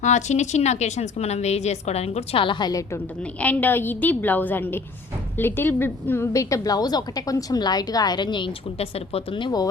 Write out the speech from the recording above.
చిన్న చిన్న అకేషన్స్కి మనం వేర్ చేసుకోవడానికి కూడా చాలా హైలైట్ ఉంటుంది. అండ్ ఇది బ్లౌజ్ అండి. Little bit blouse ఒకటే కొంచెం లైట్గా ఐరన్ చేయించుకుంటే సరిపోతుంది.